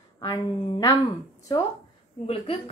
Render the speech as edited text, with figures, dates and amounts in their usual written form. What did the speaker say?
அன்னம். ஸோ உங்களுக்கு.